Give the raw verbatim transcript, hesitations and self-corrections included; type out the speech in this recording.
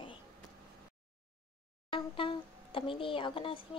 တောင်းတောင်းသမီးလေးအော်ဂနိုက်စင်။